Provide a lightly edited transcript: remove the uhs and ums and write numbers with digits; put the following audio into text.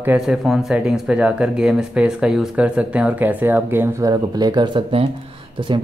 कैसे phone settings पे जाकर गेम स्पेस का यूज़ कर सकते हैं और कैसे आप गेम्स वगैरह को प्ले कर सकते हैं। तो सिंपली।